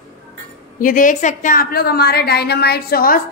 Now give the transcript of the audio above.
ये देख सकते हैं आप लोग हमारा डायनामाइट सॉस।